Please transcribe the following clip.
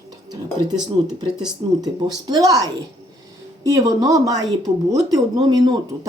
Так, треба притиснути, притиснути, бо спливає. І воно має побути одну минуту.